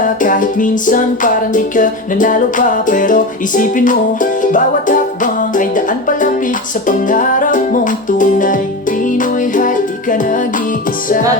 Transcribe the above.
Kahit minsan parang di ka nanalo pa, pero isipin mo, bawat hakbang ay daan palapit sa pangarap mong tunay. Pinoy Hype, di ka nag-iisa.